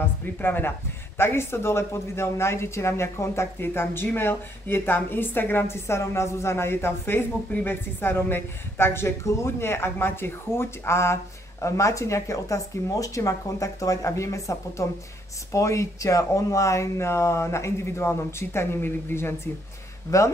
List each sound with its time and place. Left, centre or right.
0.0 s speech: left
20.1 s speech: left